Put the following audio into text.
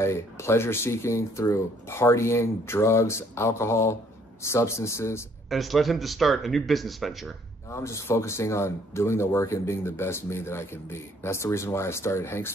Pleasure seeking through partying, drugs, alcohol, substances. And it's led him to start a new business venture. Now I'm just focusing on doing the work and being the best me that I can be. That's the reason why I started Hank's.